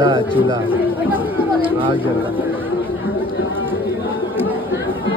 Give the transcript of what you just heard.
चूल्हा, आग जल रहा।